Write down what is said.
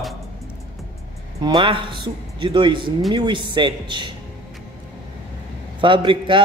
Março de 2007. Fabricado.